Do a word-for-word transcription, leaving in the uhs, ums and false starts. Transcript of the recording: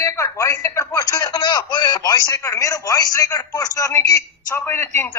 Record voice record post गर्न, voice record, मेरो voice record post गर्ने कि सबैले चिन्छ।